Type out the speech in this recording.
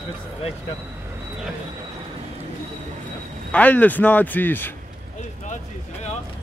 Alles Nazis. Alles Nazis, ja, ja.